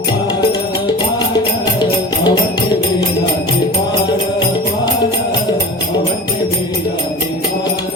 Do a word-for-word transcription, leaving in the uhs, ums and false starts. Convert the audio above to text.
पान पान, आवडते बेलाचे पान पान, आवडते बेलाचे पान.